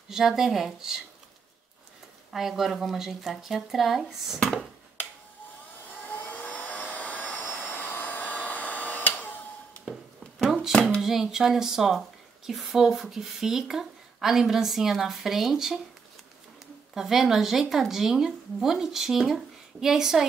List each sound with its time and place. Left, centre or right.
0.1 s speech: centre
2.3 s speech: centre
5.9 s vacuum cleaner: left
7.5 s hair dryer: left
10.4 s hands: centre
10.7 s hands: centre
11.0 s speech: centre
16.9 s speech: centre